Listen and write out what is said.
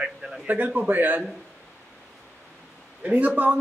Tagal pa ba yan? Kanina pa ako.